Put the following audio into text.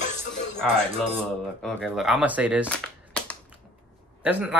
All right, look, okay, look. I'm gonna say this. That's not.